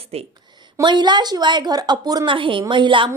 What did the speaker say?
असते. महिलाशिवाय घर अपूर्ण आहे. महिला.